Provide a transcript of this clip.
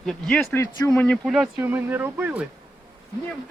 Якщо цю маніпуляцію ми не робили, ні в